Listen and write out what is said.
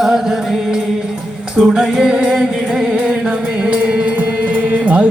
തുണയേകിടേണമേ.